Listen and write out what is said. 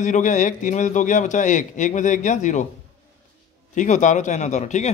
0 गया 1, 3 में से 2 गया बचा 1, 1 में से 1 गया 0, ठीक है। उतारो चाहे ना उतारो, ठीक है।